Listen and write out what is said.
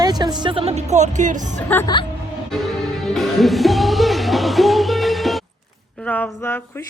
Çalışacağız ama bir korkuyoruz. Ravza Kuş.